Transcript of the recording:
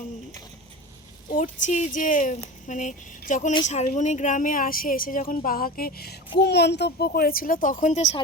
উঠছি যে মানে যখন এই শালবনী গ্রামে আসে, এসে যখন বাহাকে কুমন্তব্য করেছিল, তখন যে।